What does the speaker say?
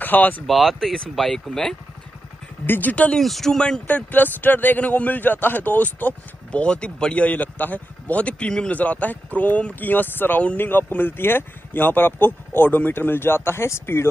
खास बात इस बाइक में digital instrumental cluster देखने को मिल जाता है दोस्तों, बहुत ही बढ़िया ये लगता है, बहुत ही प्रीमियम नजर आता है। क्रोम की यहाँ सराउंडिंग आपको मिलती है, यहाँ पर आपको ऑडोमीटर मिल जाता है, स्पीड।